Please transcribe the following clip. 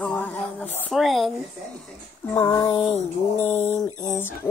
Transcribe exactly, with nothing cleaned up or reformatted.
I have a friend. My name is.